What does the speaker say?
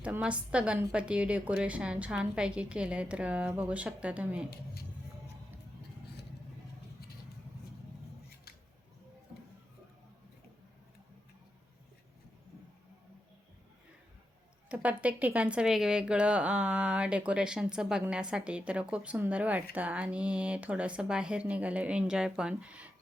तर मस्त गणपती डेकोरेशन छानपैकी केलं आहे, तर बघू शकता तुम्ही. तर प्रत्येक ठिकाणचं वेगवेगळं डेकोरेशनचं बघण्यासाठी तर खूप सुंदर वाटतं आणि थोडंसं बाहेर निघालं एन्जॉय पण.